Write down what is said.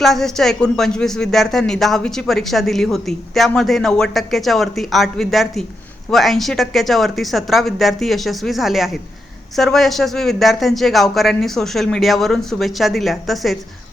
क्लासेसच्या एकूण 25 विद्यार्थ्यांनी दहावीची परीक्षा दिली होती. त्यामध्ये 90 टक्क्याच्या वरती 8 विद्यार्थी व 80 टक्क्याच्या वरती 17 विद्यार्थी यशस्वी झाले आहेत. सर्व यशस्वी विद्यार्थ्यांचे गावकऱ्यांनी सोशल मीडियावरून शुभेच्छा दिल्या. तसेच.